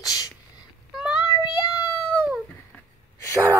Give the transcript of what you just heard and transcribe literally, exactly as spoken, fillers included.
Mario! Shut up!